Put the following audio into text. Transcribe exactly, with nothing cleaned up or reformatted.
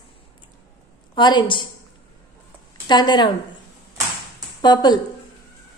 Orange. Turn around. Purple.